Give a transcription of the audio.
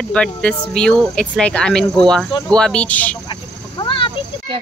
But this view, it's like I'm in Goa, Goa beach.